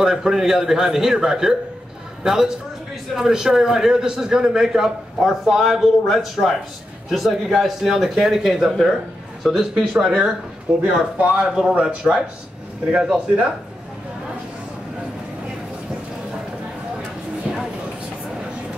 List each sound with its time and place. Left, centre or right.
0.0 s a man's voice: centre